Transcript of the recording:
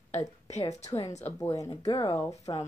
A pair of twins, a boy and a girl, from